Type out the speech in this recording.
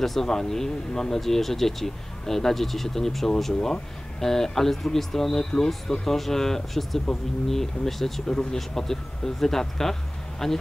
Zestresowani. Mam nadzieję, że na dzieci się to nie przełożyło, ale z drugiej strony plus to to, że wszyscy powinni myśleć również o tych wydatkach, a nie